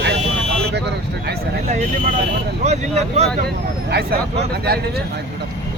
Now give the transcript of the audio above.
ಇಲ್ಲ, ಎಲ್ಲಿ ಮಾಡೋದು? ಕ್ಲೋಸ್, ಇಲ್ಲೇ ಕ್ಲೋಸ್. ಆಯ್ತು ಸರ್, ಒಂದು 2 ನಿಮಿಷ.